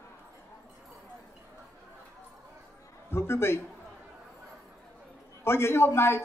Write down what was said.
Thưa quý vị, tôi nghĩ hôm nay.